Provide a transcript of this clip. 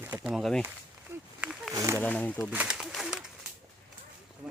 Lipat naman kami. Yung dala namin tubig.